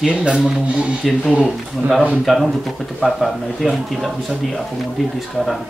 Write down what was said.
Izin dan menunggu izin turun, sementara bencana butuh kecepatan. Nah, itu yang tidak bisa diakomodir di sekarang.